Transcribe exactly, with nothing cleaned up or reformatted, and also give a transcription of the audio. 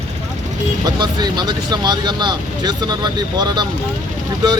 పద్మశ్రీ మందకృష్ణ మాదిగన్న చేస్తున్నటువంటి పోరాటం ఫిబ్రవరి.